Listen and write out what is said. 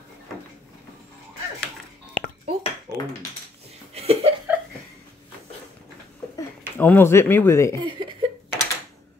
Oh. Oh. Almost hit me with it.